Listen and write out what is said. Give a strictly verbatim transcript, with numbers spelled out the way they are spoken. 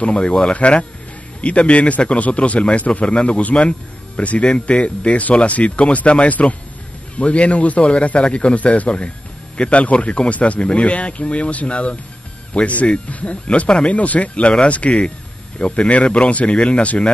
Autónoma de Guadalajara. Y también está con nosotros el maestro Fernando Guzmán, presidente de Solacid. ¿Cómo está, maestro? Muy bien, un gusto volver a estar aquí con ustedes, Jorge. ¿Qué tal, Jorge? ¿Cómo estás? Bienvenido. Muy bien, aquí muy emocionado. Pues eh, no es para menos, ¿eh? La verdad es que obtener bronce a nivel nacional.